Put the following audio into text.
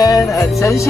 很诚心。